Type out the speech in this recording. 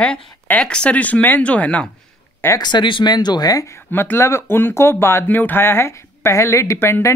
है ex serviceman जो है ना, एक्स सर्विसमैन जो है मतलब उनको बाद में उठाया है, पहले डिपेंडेंट।